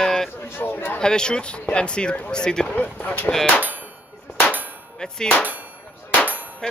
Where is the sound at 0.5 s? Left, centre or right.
Left.